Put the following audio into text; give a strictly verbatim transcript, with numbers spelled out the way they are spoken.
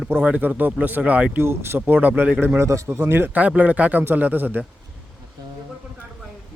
Provide करतो, plus सगळं I T support आपल्याला इकडे मिळत असतो. तर नील, काय आपल्याकडे काय काम चाललं आहे आता सध्या? आता.